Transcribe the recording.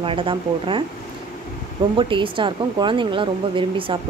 வடை தான் போடுறேன். ரொம்ப டேஸ்ட்டாக இருக்கும். குழந்தைங்களாம் ரொம்ப விரும்பி சாப்பிடுவாங்க.